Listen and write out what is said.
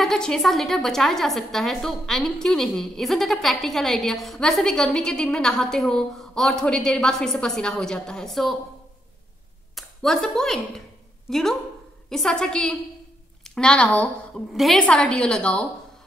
अगर 6-7 लीटर बचाया जा सकता है तो I mean क्यों नहीं? Isn't that a practical idea? वैसे भी गर्मी के दिन में नहाते हो और थोड़ी देर बाद फिर से पसीना हो जाता है, so what's the point, you know? इससे अच्छा कि ना नहाओ, ढेर सारा डियो लगाओ।